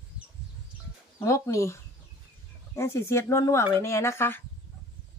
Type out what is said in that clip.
หมกนี่ ยังสิเฮ็ดนัวๆ ไว้แน่นะคะ